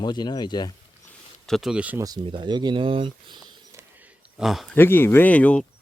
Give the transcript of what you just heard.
나머지는 이제 저쪽에 심었습니다. 여기는 여기 왜 요